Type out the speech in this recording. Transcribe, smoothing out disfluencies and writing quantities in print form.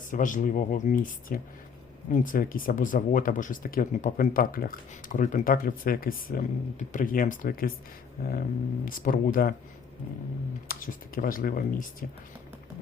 Важливого в місті. Ну, це якийсь або завод, або щось таке, от, ну, по пентаклях. Король пентаклів — це якесь підприємство, якась споруда, щось таке важливе в місті.